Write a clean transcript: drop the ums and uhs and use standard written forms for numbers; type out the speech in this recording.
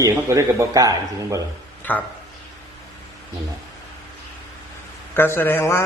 เขาก็เลยก็บ่กล้าจังซี่แม่นบ่ล่ะ ครับ นั่นแหละ ก็แสดงว่า